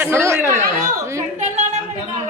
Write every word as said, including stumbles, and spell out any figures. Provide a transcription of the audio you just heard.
నువ్వు.